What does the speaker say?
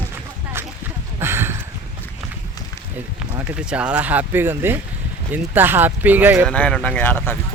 ఇది మాకైతే చాలా హ్యాపీగా ఉంది. ఇంత హ్యాపీగా. నాయన ఉండంగా ఏడ.